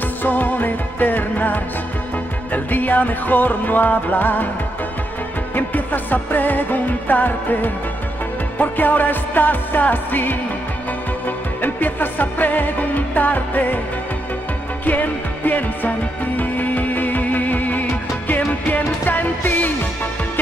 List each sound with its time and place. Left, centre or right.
0.2 s music: left
5.5 s music: left
14.9 s music: left